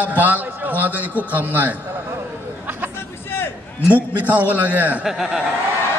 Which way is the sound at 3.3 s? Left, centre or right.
Left.